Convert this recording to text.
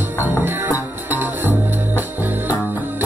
(no speech)